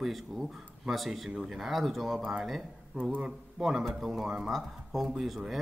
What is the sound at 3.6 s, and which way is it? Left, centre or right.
Speech, centre.